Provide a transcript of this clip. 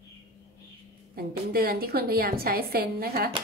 เหมือนเป็นเดือนที่คุณพยายามใช้ sense นะคะ